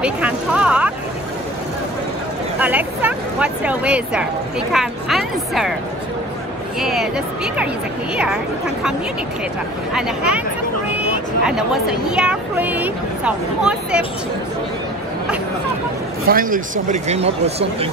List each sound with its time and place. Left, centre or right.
0.0 s speech: centre
2.6 s speech: centre
6.8 s speech: centre
9.9 s speech: centre
16.3 s speech: right